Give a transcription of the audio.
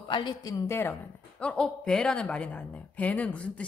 빨리 뛴대라고 나왔네요. 배라는 말이 나왔네요. 배는 무슨 뜻?